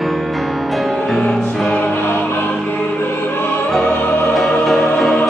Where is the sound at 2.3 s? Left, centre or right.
Left.